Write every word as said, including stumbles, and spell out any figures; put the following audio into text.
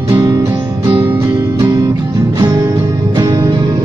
(no speech)